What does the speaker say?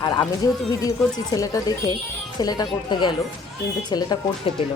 আর আমি যেহেতু ভিডিও করছি, ছেলেটা দেখে ছেলেটা করতে গেল, কিন্তু ছেলেটা করতে পেল।